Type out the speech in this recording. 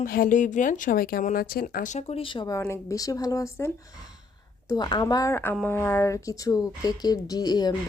Hello ইব্রিয়ান, সবাই কেমন আছেন? আশা করি সবাই অনেক বেশি ভালো আছেন। তো আবার আমার কিছু কেকের।